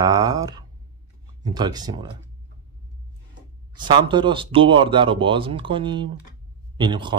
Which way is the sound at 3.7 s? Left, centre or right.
Centre.